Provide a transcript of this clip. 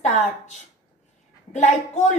Starch.